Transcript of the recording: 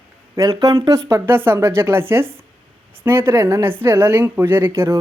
Welcome to Spardha Samrajya Classes. ಸ್ನೇಹಿತರೆ, ನನ್ನ ಹೆಸರು ಯಲ್ಲಲಿಂಗ್ ಪೂಜಾರಿ ಕೆರೂರು.